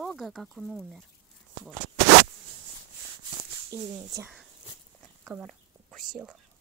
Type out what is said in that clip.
Как он умер. Вот. Извините, комар укусил.